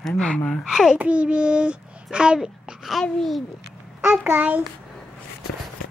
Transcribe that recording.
Hi, Mama. Hi, baby. Hi, hi, baby. Hi, guys.